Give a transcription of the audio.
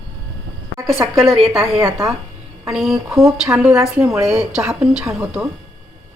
हा कसा कलर येत आहे आता आणि खूप छान दूध असल्यामुळे चहा पण छान होतो.